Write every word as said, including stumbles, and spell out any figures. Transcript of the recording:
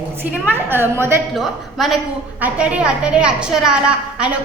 Cinema ఆ, మొదట్లో మనకు అతడే అతడే అక్షరాల అని.